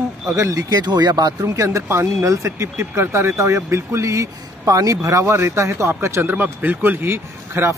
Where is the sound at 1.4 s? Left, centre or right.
Right.